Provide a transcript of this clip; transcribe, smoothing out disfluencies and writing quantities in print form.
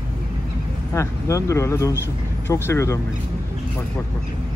Heh, döndür öyle dönsün. Çok seviyor dönmeyi. Bak bak bak.